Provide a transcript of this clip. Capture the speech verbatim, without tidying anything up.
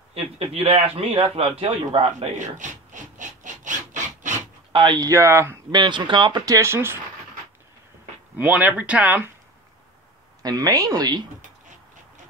If, if you'd ask me, that's what I'd tell you right there. I, uh, been in some competitions, won every time, and mainly,